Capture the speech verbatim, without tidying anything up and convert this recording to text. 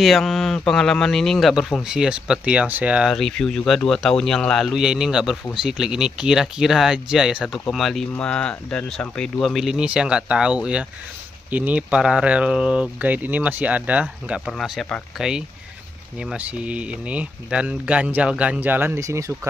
Yang pengalaman ini nggak berfungsi ya, seperti yang saya review juga dua tahun yang lalu ya, ini nggak berfungsi klik ini, kira-kira aja ya satu koma lima dan sampai dua mili ini saya nggak tahu ya. Ini parallel guide ini masih ada, nggak pernah saya pakai. Ini masih ini, dan ganjal-ganjalan di sini suka.